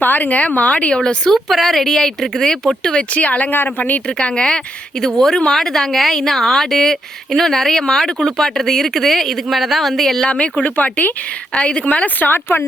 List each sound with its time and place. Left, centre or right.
0.0 s speech: left
1.3 s speech: centre
3.2 s speech: left
3.5 s speech: left
4.2 s speech: left
4.4 s speech: centre
10.2 s speech: left
11.5 s speech: left
12.0 s speech: left